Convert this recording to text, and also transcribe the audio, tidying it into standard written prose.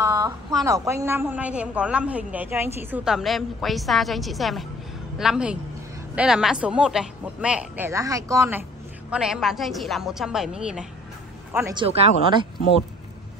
Hoa nở quanh năm, hôm nay thì em có 5 hình để cho anh chị sưu tầm đây, em quay xa cho anh chị xem này. 5 hình. Đây là mã số 1 này, một mẹ đẻ ra hai con này. Con này em bán cho anh chị là 170.000 này. Con này chiều cao của nó đây, 1.